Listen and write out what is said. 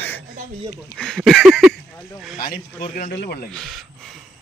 ପାଣି ଫୋରଗ୍ରାଉଣ୍ଡ ହେଲେ ଭଲ ଲାଗିବ।